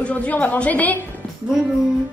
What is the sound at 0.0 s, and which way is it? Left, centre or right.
Speech, centre.